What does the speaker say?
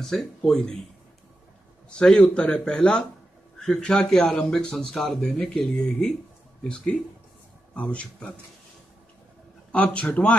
से कोई नहीं। सही उत्तर है पहला, शिक्षा के आरंभिक संस्कार देने के लिए ही इसकी आवश्यकता थी। अब छठवां।